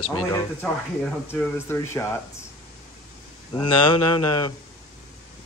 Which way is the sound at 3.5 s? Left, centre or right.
Centre.